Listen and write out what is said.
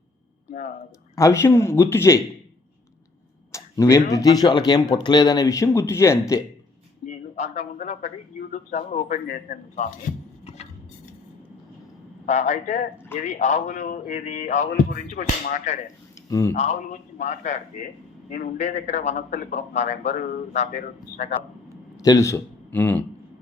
ఆ విషయం గుర్తు చేయి. నువ్వేం బ్రిటిష్ వాళ్ళకి ఏం పుట్టలేదనే విషయం గుర్తు చేయి, అంతే. నేను అంత ముందర ఒకటి YouTube channel open చేశాను స్వామి. అయితే ఇది ఆవుల గురించి కొంచెం మాట్లాడాను. ఆవుల గురించి మాట్లాడితే నేను ఉండేది ఇక్కడ వనస్థలిపురం. నా నెంబరు, నా పేరు కృష్ణకాంత్. తెలుసు.